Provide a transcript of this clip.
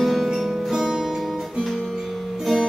(no speech)